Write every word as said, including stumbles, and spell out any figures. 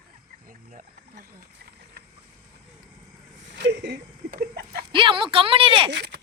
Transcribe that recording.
இல்ல. ஏ அம்மா, கம்மனிரு.